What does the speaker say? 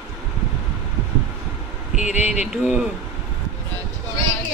ଇ ରେ ରେ ଢୁ।